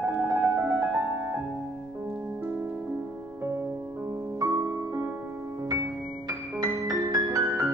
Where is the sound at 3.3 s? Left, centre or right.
Right.